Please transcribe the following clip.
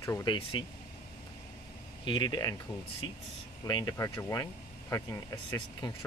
Control with AC, heated and cooled seats, lane departure warning, parking assist control.